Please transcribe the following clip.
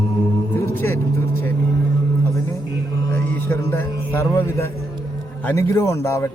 തീർച്ചയായിട്ടും തീർച്ചയായിട്ടും അതിന് ഈശ്വരന്റെ സർവ്വവിധ അനുഗ്രഹം ഉണ്ടാവട്ടെ.